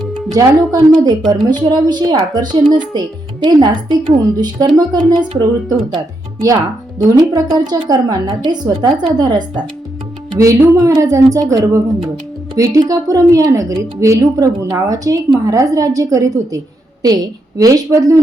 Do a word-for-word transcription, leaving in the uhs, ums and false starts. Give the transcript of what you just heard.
ज्या लोकांमध्ये परमेश्वराविषयी आकर्षण नसते, ते नास्तिक होऊन दुष्कर्म करण्यास प्रवृत्त होतात. या दोन्ही प्रकारच्या कर्मांना ते स्वतःच आधार असतात. वेलू महाराजांचा गर्भभंग. पीठिकापुरम या नगरीत वेलू प्रभू नावाचे एक महाराज राज्य करीत होते. ते वेश बदलून.